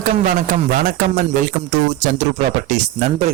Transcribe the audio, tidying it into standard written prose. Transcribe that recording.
வணக்கம் வணக்கம் வணக்கம் and welcome to Chandru Properties. நண்பர்களே.